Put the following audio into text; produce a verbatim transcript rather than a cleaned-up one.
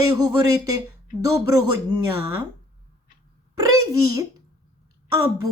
Говорити доброго дня, привіт або.